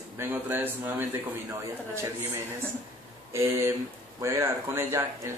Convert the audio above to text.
Vengo otra vez nuevamente con mi novia, Michelle Jiménez. Voy a grabar con ella el